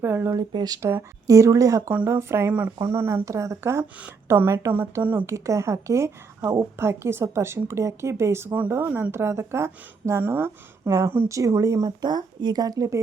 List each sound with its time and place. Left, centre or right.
0.0 s a woman's voice: right
0.3 s speech: right
0.8 s a woman's voice: right
1.3 s a woman's voice: right
2.0 s a woman's voice: right
2.5 s speech: right
2.8 s a woman's voice: right
3.2 s a woman's voice: right
5.2 s a woman's voice: right
10.8 s a woman's voice: right
11.9 s speech: right